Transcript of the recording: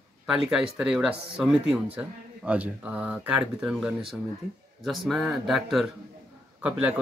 पालिका स्तरीय एउटा समिति हुन्छ। हजुर। कार्ड वितरण गर्ने समिति, जसमा डाक्टर कपिला।